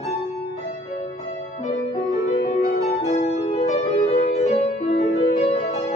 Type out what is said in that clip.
(no speech)